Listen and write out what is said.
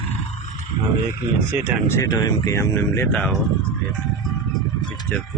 હવે એક અહીંયા શેઠા ને શેઠા એમ કે એમને એમ લેતા આવો પિક્ચર.